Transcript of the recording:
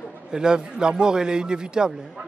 Et la mort, elle est inévitable.